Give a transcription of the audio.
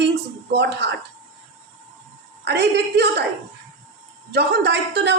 Things got hard. আর এই ব্যক্তিও তাই, যখন দায়িত্ব নেওয়া।